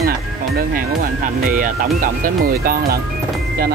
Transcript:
Còn đơn hàng của Hoàng Thành thì tổng cộng tới 10 con lận. Cho nên.